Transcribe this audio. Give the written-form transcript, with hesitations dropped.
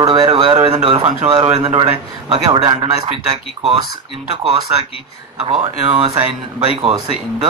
ഇവിടെ വേറെ വേറെ വരുന്നുണ്ട്, ഒരു ഫംഗ്ഷൻ വേറെ വരുന്നുണ്ട് ഇവിടെ. ഓക്കെ, അവിടെ രണ്ടെണ്ണം സ്പ്ലിറ്റ് ആക്കി, cos into cos ആക്കി. അപ്പോൾ sine by cos into.